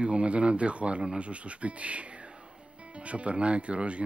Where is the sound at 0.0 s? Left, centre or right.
Right.